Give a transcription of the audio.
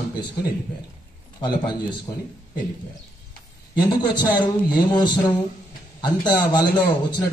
చంపేసుకొని వెళ్ళిపోయారు, వాళ్ళ పని చేసుకొని వెళ్ళిపోయారు. ఎందుకు వచ్చారు, ఏం అవసరం, అంత వాళ్ళలో వచ్చిన.